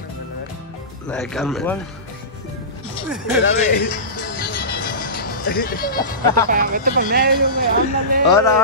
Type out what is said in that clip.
La de Carmen. Vete para el medio, güey, ándale. Ahora.